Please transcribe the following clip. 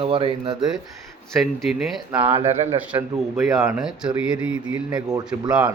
പറയുന്നത് സെൻറ്റിന് 4.5 ലക്ഷം രൂപയാണ്. ചെറിയ രീതിയിൽ നെഗോഷ്യബിളാണ്.